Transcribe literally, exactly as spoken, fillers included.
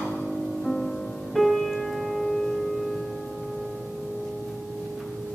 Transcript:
(no speech)